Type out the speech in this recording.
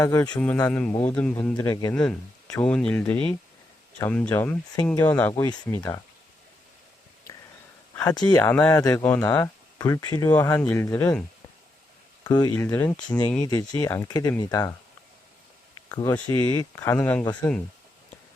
을 주문하는 모든 분들에게는 좋은 일들이 점점 생겨나고 있습니다. 하지 않아야 되거나 불필요한 일들은 그 일들은 진행이 되지 않게 됩니다. 그것이 가능한 것은